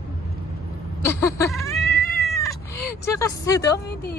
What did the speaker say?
چقدر صدا می‌دی؟